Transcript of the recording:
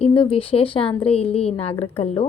ಇನ್ನು ವಿಶೇಷ ಅಂದರೆ ಇಲ್ಲಿ ನಾಗರಕಲ್ಲು.